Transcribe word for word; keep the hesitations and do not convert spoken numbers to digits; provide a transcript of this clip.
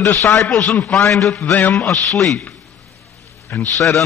Disciples and findeth them asleep, and said